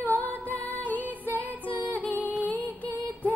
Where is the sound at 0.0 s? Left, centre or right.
Left.